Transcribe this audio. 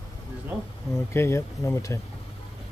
This no? Okay, yep, number 10.